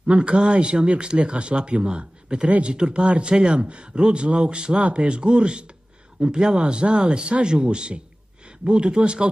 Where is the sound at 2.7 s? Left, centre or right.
Right.